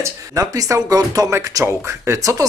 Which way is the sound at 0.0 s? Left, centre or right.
Right.